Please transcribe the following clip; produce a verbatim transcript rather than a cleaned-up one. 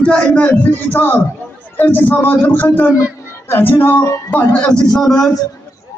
دائما في إطار ارتسامات المقدم، اعطينا بعض الارتسامات.